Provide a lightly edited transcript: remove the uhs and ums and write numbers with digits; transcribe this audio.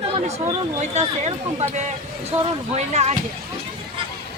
মানে স্মরণ হইতাছে, এরকম ভাবে স্মরণ হয় না আগে।